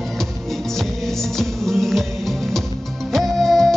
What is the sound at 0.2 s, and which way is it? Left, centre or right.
Music, centre.